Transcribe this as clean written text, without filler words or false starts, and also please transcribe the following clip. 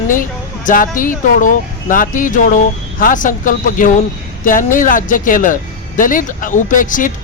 जाती तोडो नाती जोडो हा संकल्प घेऊन त्यांनी राज्य केलं. दलित उपेक्षित.